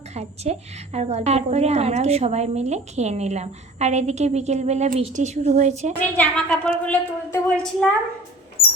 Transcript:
খাচ্ছে আর গল্প। তারপরে আমরাও সবাই মিলে খেয়ে নিলাম। আর এদিকে বিকেলবেলা বৃষ্টি শুরু হয়েছে। এই জামা কাপড়গুলো তুলতে বলছিলাম।